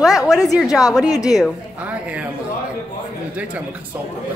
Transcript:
What is your job? What do you do? I am, in the daytime, a consultant, but